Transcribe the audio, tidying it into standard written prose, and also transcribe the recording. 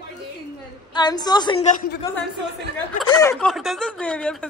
I'm so single because I'm so single. What is this behavior?